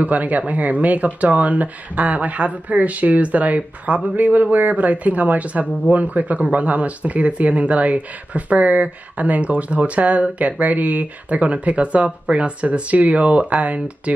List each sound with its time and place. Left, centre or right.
0.0 s speech: right